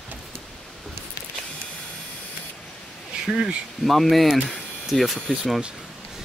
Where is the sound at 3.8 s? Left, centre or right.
Centre.